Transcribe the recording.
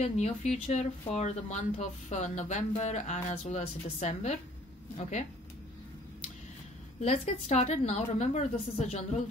Near future for the month of November and as well as December. Okay, let's get started now. Remember, this is a general